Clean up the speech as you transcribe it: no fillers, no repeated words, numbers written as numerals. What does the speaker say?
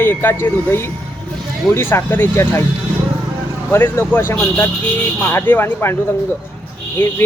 एकाचे हृदयी गोडी साखरेच्या ठाई. बरेच लोक असे म्हणतात की महादेव आणि पांडुरंग हे.